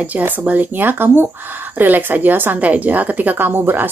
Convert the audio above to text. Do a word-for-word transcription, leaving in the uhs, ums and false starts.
Aja. Sebaliknya, kamu relax aja, santai aja. Ketika kamu.